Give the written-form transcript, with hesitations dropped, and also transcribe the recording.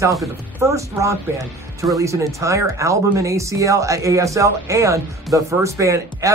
Metallica, the first rock band to release an entire album in ASL, and the first band